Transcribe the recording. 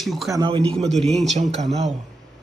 Que o canal Enigma do Oriente é um canal.